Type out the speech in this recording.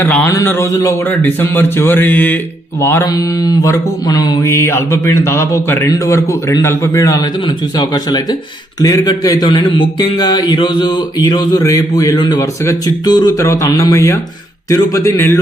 రానున్న రోజుల్లో కూడా డిసెంబర్ చివరి వారం వరకు మనం ఈ అల్పపీడనం దాదాపు ఒక రెండు అల్పపీడనాలు అయితే మనం చూసే అవకాశాలు అయితే క్లియర్ కట్గా అయితే ఉన్నాయండి. ముఖ్యంగా ఈరోజు రేపు, ఎల్లుండి వరుసగా చిత్తూరు, తర్వాత అన్నమయ్య, తిరుపతి, నెల్లూరు.